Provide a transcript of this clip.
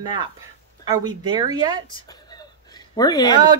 Map. Are we there yet? We're in. Oh,